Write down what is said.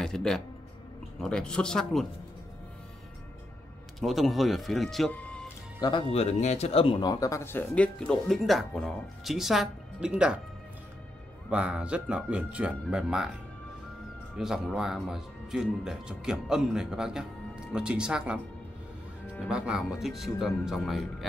Thì đẹp, nó đẹp xuất sắc luôn. Lỗ thông hơi ở phía đằng trước. Các bác vừa được nghe chất âm của nó, các bác sẽ biết cái độ đĩnh đạc của nó, chính xác, đĩnh đạc và rất là uyển chuyển, mềm mại. Cái dòng loa mà chuyên để cho kiểm âm này các bác nhé, nó chính xác lắm. Để bác nào mà thích sưu tầm dòng này.